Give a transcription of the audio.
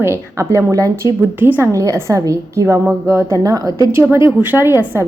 आपल्या मुलांची बुद्धी चांगली असावी किंवा मग त्यांना त्यांच्यामध्ये हुशारी असावी.